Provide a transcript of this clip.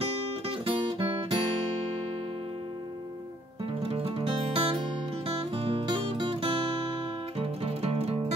(no speech)